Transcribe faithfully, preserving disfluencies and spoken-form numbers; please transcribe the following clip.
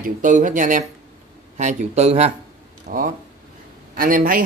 Triệu tư hết nha anh em, hai triệu tư ha. Đó, anh em thấy.